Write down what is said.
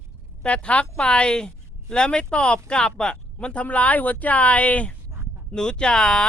แต่ทักไปแล้วไม่ตอบกลับอ่ะ มันทำร้ายหัวใจ หนูจ๋า